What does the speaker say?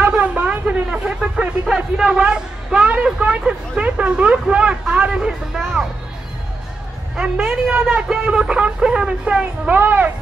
Double-minded and a hypocrite, because you know what? God is going to spit the lukewarm out of his mouth. And many on that day will come to him and say, Lord,